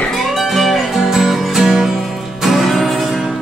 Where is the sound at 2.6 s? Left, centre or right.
Centre.